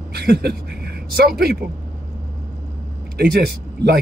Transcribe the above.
Some people, they just like